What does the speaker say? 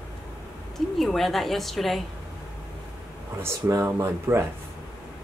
Didn't you wear that yesterday? Wanna smell my breath?